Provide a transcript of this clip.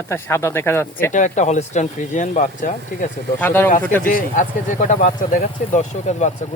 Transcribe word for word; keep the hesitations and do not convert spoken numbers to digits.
সাদা দেখা যাচ্ছে। এটা একটা হলস্টাইন ফ্রিজিয়ান বাচ্চা, ঠিক আছে দর্শক। সাদার অংশটা আজকে যে বেশি। আজকে যে কটা বাচ্চা দেখাচ্ছি দর্শক, আজ বাচ্চাগুলো।